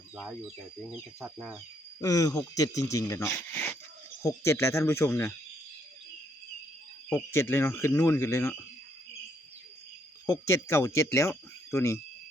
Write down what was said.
หลายอยู่แต่เพียงเห็นชัดๆนะ เออ 67 จริงๆ เลยเนาะ 67 แล้วท่านผู้ชมเนี่ย 67 เลยเนาะ ขึ้นนู่นขึ้นเลยเนาะ 67 97 แล้ว ตัวนี้